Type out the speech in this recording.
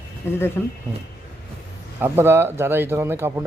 এই যে দেখেন। আপনারা যারা এই ধরনের কাপড়।